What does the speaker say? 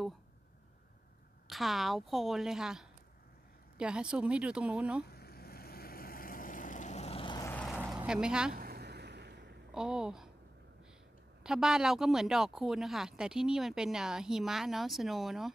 ขาวโพลนเลยค่ะ เดี๋ยวให้ซูมให้ดูตรงนู้นเนาะ เห็นไหมคะ โอ้ ถ้าบ้านเราก็เหมือนดอกคูณนะคะ แต่ที่นี่มันเป็นหิมะเนาะ snow เนาะ